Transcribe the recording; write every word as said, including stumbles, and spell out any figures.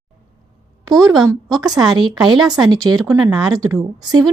పూర్వం ఒకసారి కైలాసాన్ని చేరుకున్న నారదుడు శివుని.